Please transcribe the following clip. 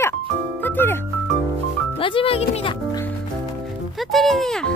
터뜨려. 마지막입니다. 터뜨리세요.